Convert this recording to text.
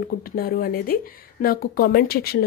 అనుకుంటున్నారు అనేది నాకు కామెంట్ సెక్షన్లో.